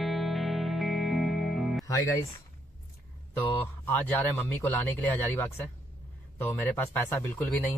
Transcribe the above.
Hi guys, तो आज जा रहे हैं मम्मी को लाने के लिए हजारीबाग से। तो मेरे पास पैसा बिल्कुल भी नहीं।